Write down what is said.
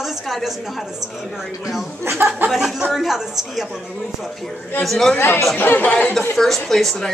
This guy doesn't know how to ski very well, but he learned how to ski up on the roof up here. It's another thing, she provided the first place that I